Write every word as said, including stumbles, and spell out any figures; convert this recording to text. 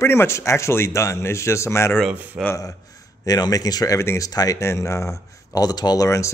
Pretty much actually done. It's just a matter of, uh, you know, making sure everything is tight and, uh, all the tolerances.